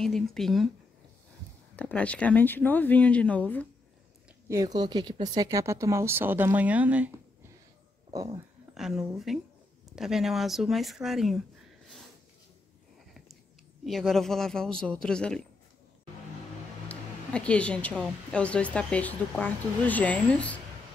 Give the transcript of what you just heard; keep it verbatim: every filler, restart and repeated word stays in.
Limpinho. Tá praticamente novinho de novo. E aí eu coloquei aqui pra secar, pra tomar o sol da manhã, né? Ó, a nuvem. Tá vendo? É um azul mais clarinho. E agora eu vou lavar os outros ali. Aqui, gente, ó, é os dois tapetes do quarto dos gêmeos.